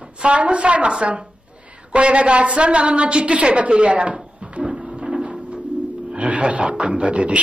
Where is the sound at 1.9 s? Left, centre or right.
Right.